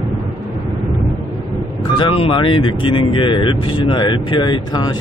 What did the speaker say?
가장 많이 느끼는 게 LPG나 LPI.